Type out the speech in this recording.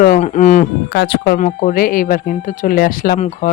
কাজকর্ম করে এবার কিন্তু চলে আসলাম ঘর।